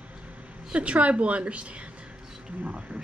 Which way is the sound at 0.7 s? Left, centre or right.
Right.